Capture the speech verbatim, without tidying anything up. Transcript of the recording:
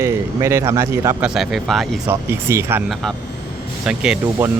ไม่ได้ทำหน้าที่รับกระแสไฟฟ้าอีกสองอีก สี่ คันนะครับ สังเกตดูบน